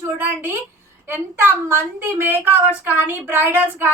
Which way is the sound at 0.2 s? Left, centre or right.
Right.